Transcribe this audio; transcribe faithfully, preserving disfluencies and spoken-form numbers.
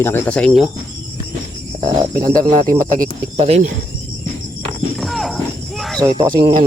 Pinakita sa inyo. Uh, pinandar natin, matagiktik pa rin. So ito kasing ano.